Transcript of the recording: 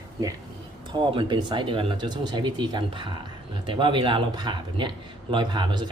เนี่ยท่อมันเป็นไซส์เดียวกันเราจะต้องใช้วิธีการผ่านะแต่ว่าเวลาเราผ่าแบบเนี้ยรอยผ่าเราจะ